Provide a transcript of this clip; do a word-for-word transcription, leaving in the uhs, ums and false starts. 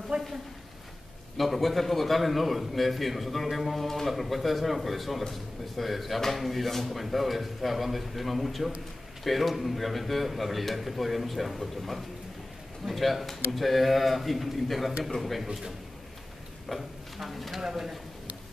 Propuesta? No, propuestas como tales no, es decir, nosotros lo que hemos, las propuestas ya sabemos cuáles son, las, se, se hablan y las hemos comentado, ya se está hablando de este tema mucho, pero realmente la realidad es que todavía no se han puesto en marcha. Mucha, mucha integración, pero poca inclusión. ¿Vale? Vale, enhorabuena.